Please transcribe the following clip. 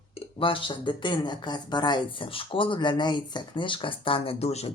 Ваша дитина, яка збирається в школу, для неї ця книжка стане дуже.